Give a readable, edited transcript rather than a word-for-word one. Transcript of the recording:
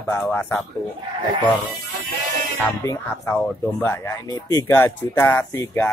Bawa satu ekor kambing atau domba ya. Ini 3.300.000.